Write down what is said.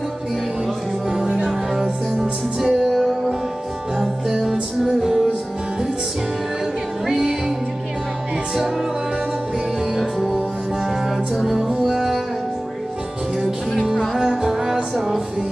People, nothing to do, nothing to lose, and it's you and me. It's all other people, and I don't know why. Can't keep my eyes off of you.